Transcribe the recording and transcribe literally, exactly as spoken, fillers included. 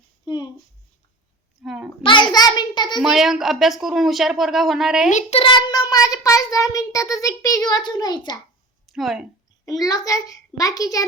हम्म. हा. पाच दहा मिनिटातच. मयंक अभ्यास करून हुशार पोरगा होणार आहे. मित्रांनो, माझे पाच दहा मिनिटातच एक पेज वाचून व्हायचा. होय. लोक बाकीच्या.